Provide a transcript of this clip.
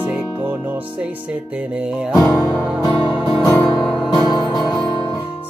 Se conoce y se teme.